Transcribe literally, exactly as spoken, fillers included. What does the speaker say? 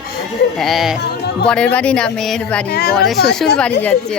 হ্যাঁ, বরের বাড়ি না মেয়ের বাড়ি, বরের শ্বশুর বাড়ি যাচ্ছে।